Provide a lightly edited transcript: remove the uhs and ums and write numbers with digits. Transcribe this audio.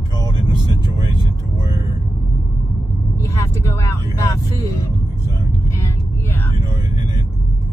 Caught in a situation to where you have to go out and buy food. Exactly. And yeah. You know, and it.